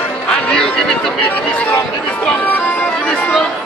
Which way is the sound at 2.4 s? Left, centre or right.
Left.